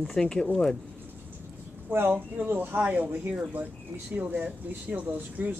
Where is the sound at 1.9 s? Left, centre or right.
Right.